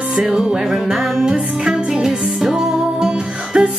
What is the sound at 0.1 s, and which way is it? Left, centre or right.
Music, centre.